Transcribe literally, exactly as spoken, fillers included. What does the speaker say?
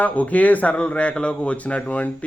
ఒకే సరళ రేఖలోకి వచ్చినటువంటి.